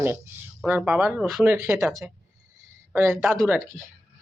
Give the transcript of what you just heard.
ওনার বাবার রসুনের ক্ষেত আছে, মানে দাদুর আর কি।